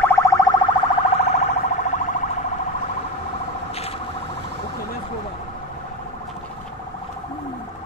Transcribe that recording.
Okay, let's go back.